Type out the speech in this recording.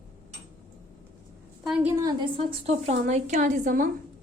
Ben genelde saksı toprağına ilk geldiği zaman